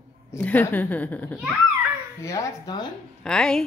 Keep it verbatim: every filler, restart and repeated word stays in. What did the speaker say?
Is it done? Yeah. Yeah, it's done? Hi.